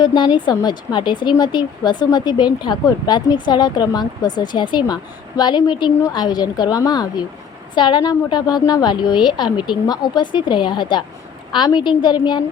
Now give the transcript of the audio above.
યોજનાની સમજ માટે શ્રીમતી વસુમતીબેન ઠાકોર પ્રાથમિક શાળા ક્રમાંક 286માં વાલી મિટિંગનું આયોજન કરવામાં આવ્યું. શાળાના મોટાભાગના વાલીઓએ આ મિટિંગમાં ઉપસ્થિત રહ્યા હતા. આ મિટિંગ દરમિયાન.